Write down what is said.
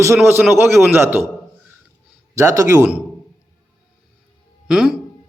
रुसून बसू नको, घेऊन जातो, जातो घेऊन. हं?